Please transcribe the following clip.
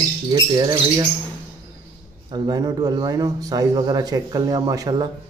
ये पेयर है भैया, albino to albino, size वगैरह चेक कर लें आप माशाल्लाह।